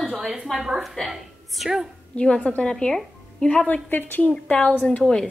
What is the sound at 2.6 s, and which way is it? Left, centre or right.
Speech, centre.